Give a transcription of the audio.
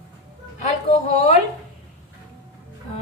Alcohol.